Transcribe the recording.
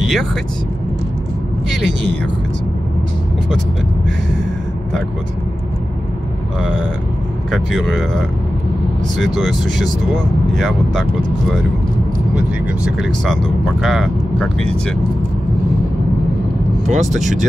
Ехать или не ехать? Вот так вот, копируя святое существо, я вот так вот говорю. Мы двигаемся к Александрову. Пока, как видите, просто чудесно.